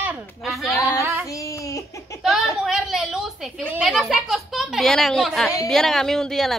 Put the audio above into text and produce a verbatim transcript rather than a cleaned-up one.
No Ajá. sea así. Toda mujer le luce, que usted no se acostumbre. Vieran a, vieran a mí un día en la